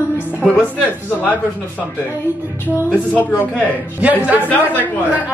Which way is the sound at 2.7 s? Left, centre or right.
Right.